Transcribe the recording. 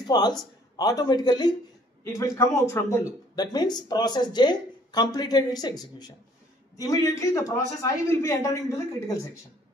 False, automatically it will come out from the loop. That means process J completed its execution. Immediately the process I will be entering into the critical section.